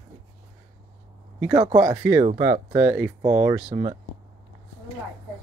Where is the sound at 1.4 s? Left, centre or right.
Centre.